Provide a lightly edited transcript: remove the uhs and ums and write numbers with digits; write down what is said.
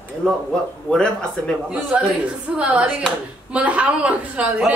No, whatever I sameeyo ama Yuu adiga qisadaada aniga madax xanuun waan ka qaaday.